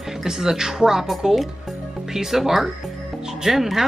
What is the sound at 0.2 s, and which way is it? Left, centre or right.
Speech, centre.